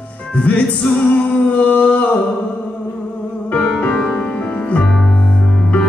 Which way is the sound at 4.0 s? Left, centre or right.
Centre.